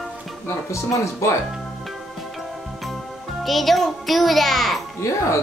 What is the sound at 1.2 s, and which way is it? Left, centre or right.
Speech, left.